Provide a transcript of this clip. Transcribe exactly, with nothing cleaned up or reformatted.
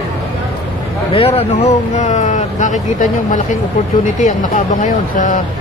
Mayor, ano hong uh, nakikita niyo malaking opportunity ang nakaabang ngayon sa